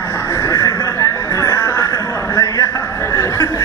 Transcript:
อะไรอย่างเงี้ย